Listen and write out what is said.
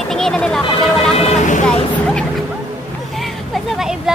Tingin na nila ako pero wala akong paki, guys. Basta ma-vlog.